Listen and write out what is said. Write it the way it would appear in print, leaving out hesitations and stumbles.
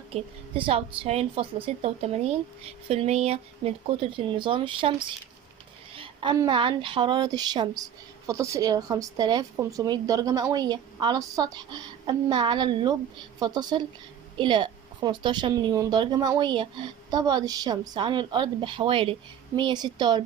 99.86% من كتلة النظام الشمسي. أما عن حرارة الشمس فتصل إلى 5500 درجة مئوية على السطح، أما على اللب فتصل إلى 15 مليون درجة مئوية. تبعد الشمس عن الأرض بحوالي 146.